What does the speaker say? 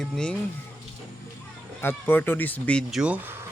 Evening. At for today's video,